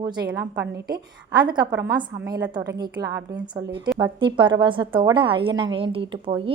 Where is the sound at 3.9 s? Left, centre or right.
Centre.